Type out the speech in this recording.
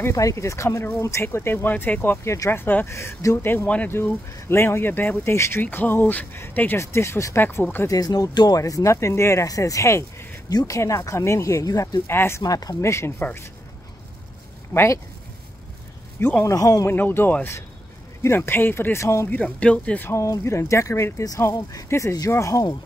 Everybody can just come in the room, take what they want to take off your dresser, do what they want to do, lay on your bed with their street clothes. They just disrespectful because there's no door. There's nothing there that says, hey, you cannot come in here. You have to ask my permission first. Right? You own a home with no doors. You done paid for this home. You done built this home. You done decorated this home. This is your home.